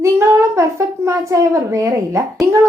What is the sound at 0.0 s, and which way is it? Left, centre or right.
A woman's voice, right.